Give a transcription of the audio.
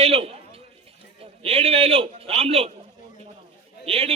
7000 Ramulu. 7.